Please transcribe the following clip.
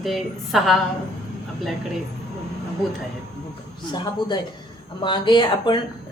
ते 6 आपल्याकडे बूथ आहेत. 6 बूथ आहेत. मागे आपण.